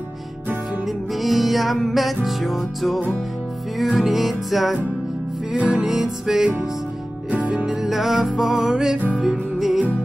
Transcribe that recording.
If you need me, I'm at your door. If you need time, if you need space, if you need love, or if you need